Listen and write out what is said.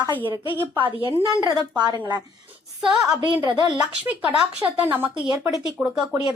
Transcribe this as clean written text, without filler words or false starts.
இருக்கு. இப்ப அது என்னன்றதை பாருங்களேன். ச அப்படின்றது லக்ஷ்மி கடாட்சத்தை நமக்கு ஏற்படுத்தி கொடுக்கக்கூடிய.